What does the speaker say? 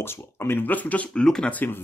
Well. I mean, just looking at him.